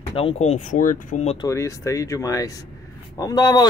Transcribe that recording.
Dá um conforto pro motorista aí demais. Vamos dar uma